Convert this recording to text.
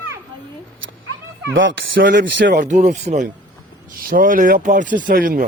Hayır. Bak şöyle bir şey var. Durulsun oyun. Şöyle yaparsa sayılmıyor.